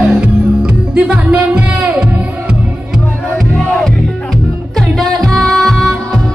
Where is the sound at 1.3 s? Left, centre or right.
Right.